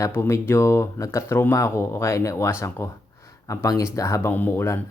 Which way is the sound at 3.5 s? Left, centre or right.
Left.